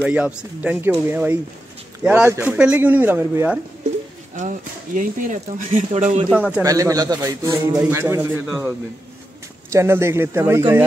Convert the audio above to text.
भाई आपसे 10K हो गए हैं भाई। यार आज तो पहले क्यों नहीं मिला मेरे को यार? यहीं पे ही रहता हूँ थोड़ा बहुत। बताना चैनल। पहले मिला था भाई, तो नहीं भाई, चैनल देख लेते हैं भाई का यार।